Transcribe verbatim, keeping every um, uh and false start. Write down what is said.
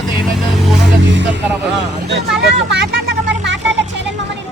ఏమైతే పూర్వంగా జీవితాలు ఖరాబ్ అవుతాయి. మళ్ళా మాట్లాడతాక మరి మాట్లాడలేదు, చేయలేదు మమ్మల్ని.